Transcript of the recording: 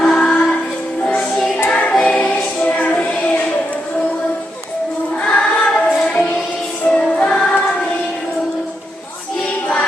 Nu și la veci ne-am putut, cum a trăit, cum am vrut.